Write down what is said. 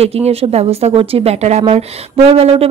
বেকিংয়ের সব ব্যবস্থা করছি। ব্যাটার আমার ভোরবেলা উঠে।